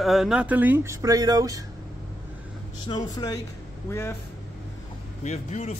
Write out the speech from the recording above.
Natalie, sprayroos, snowflake. We have beautiful.